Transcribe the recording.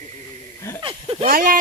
Wala.